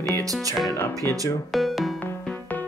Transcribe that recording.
Need to turn it up here too.